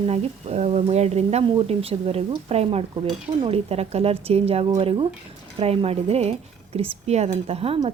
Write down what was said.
ಚೆನ್ನಾಗಿ 2ರಿಂದ 3 ನಿಮಿಷದವರೆಗೂ ಫ್ರೈ ಮಾಡ್ಕೋಬೇಕು. ನೋಡಿ, ಈ ಥರ ಕಲರ್ ಚೇಂಜ್ ಆಗುವವರೆಗೂ ಫ್ರೈ ಮಾಡಿದರೆ ಕ್ರಿಸ್ಪಿಯಾದಂತಹ.